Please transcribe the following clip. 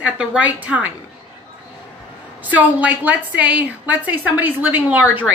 At the right time. So like, let's say somebody's living large right